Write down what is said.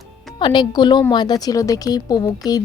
অনেকগুলো ময়দা ছিল দেখেই প্রভুকেই।